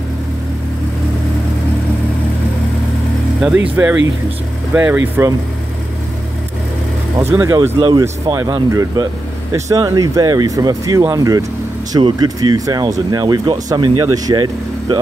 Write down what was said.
Now these vary from, I was going to go as low as 500, but they certainly vary from a few hundred to a good few thousand. Now we've got some in the other shed that